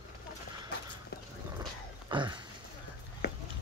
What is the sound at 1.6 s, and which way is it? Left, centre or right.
Dog, centre.